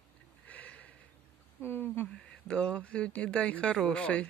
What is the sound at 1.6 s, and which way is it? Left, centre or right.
Speech, left.